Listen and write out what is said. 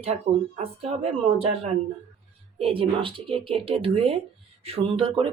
থাকুন, আজকে হবে মজার রান্না। এই যে মাছটিকে কেটে ধুয়ে সুন্দর করে।